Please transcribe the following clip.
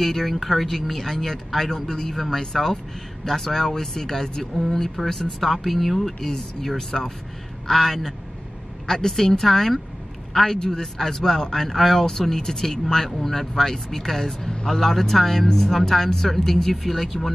They're encouraging me, and yet I don't believe in myself. That's why I always say, guys, the only person stopping you is yourself. And at the same time, I do this as well, and I also need to take my own advice, because a lot of times, sometimes certain things you feel like you want